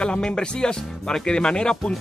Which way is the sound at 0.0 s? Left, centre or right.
Centre.